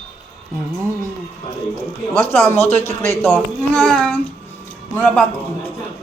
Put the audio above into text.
Basta motorsiklito. Malabag.